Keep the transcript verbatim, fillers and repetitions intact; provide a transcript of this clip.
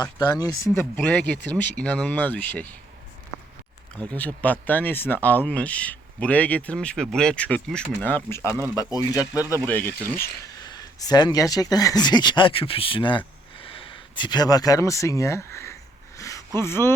Battaniyesini de buraya getirmiş, inanılmaz bir şey. Arkadaşlar battaniyesini almış, buraya getirmiş ve buraya çökmüş mü ne yapmış anlamadım. Bak oyuncakları da buraya getirmiş. Sen gerçekten zeka küpüsün ha. Tipe bakar mısın ya? Kuzu.